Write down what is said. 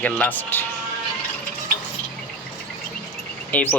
Last এই।